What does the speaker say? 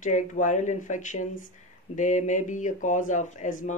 Tract viral infections, they may be a cause of asthma.